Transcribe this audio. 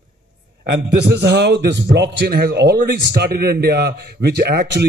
And this is how this blockchain has already started in India, which actually